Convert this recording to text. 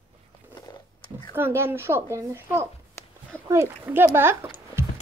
Come on, get in the shop, get in the shop. Wait, get back.